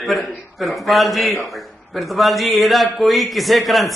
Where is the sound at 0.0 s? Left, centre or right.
Centre.